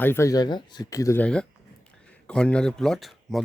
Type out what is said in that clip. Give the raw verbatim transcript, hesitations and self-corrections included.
Hi fi জায়গা, শিক্ষিত জায়গা, কর্নারের প্লট।